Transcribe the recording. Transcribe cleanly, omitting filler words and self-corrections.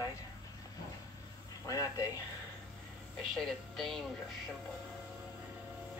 Right? Why not they? They say that dames are simple.